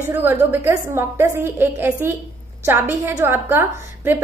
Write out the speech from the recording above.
शुरू कर दो, because mock test ही एक ऐसी चाबी है जो आपका।